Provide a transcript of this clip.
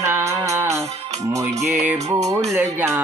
मुझे भूल.